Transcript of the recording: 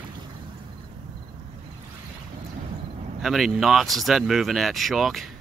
How many knots is that moving at, Shark?